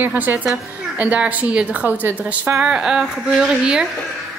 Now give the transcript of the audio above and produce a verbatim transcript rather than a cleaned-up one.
Gaan zetten. En daar zie je de grote dressoir uh, gebeuren hier.